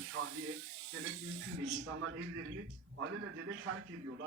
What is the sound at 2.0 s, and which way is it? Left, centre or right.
A woman's voice, right.